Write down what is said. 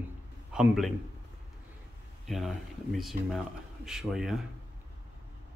Humbling. Let me zoom out شوية.